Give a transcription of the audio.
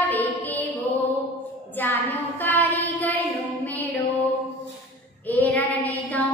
કેવો, જામ્યો કારીગરનો મેળો. એરણને.